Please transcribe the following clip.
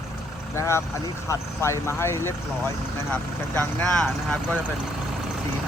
นะครับ อันนี้ขัดไฟมาให้เรียบร้อยนะครับ กระจังหน้านะครับก็จะเป็นสี